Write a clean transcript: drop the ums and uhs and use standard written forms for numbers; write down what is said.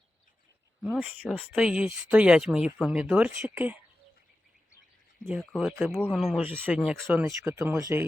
Ну що, стоять мої помідорчики. Дякувати Богу. Ну, може, сьогодні як сонечко, то може і.